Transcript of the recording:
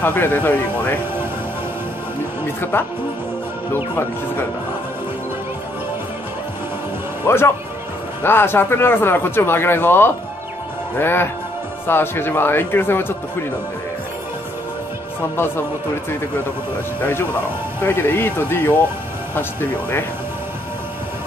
隠れて取りに行こうね。見つかった？ 6番に気づかれたな。よいしょ。ああ、射程の長さならこっちも負けないぞ。ねえ。さあ、しかしまあ遠距離戦はちょっと不利なんでね。3番さんも取り付いてくれたことだし大丈夫だろう。というわけで E と D を走ってみようね。